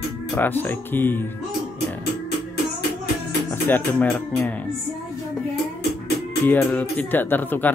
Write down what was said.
Prasegi ya, pasti ada mereknya biar tidak tertukar.